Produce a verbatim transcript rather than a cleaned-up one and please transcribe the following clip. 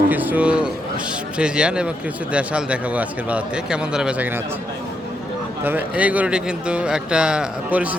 কিছু ফ্রিজিয়ান এবং কিছু দেশাল দেখাবো আজকের বাজার থেকে কেমন দরে বেচা কিনা হচ্ছে। তবে এই গরুটি কিন্তু একটা পরিচিত।